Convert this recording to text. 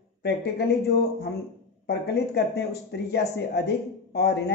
Practically जो हम प्रकलित करते हैं उस त्रिज्या से अधिक और।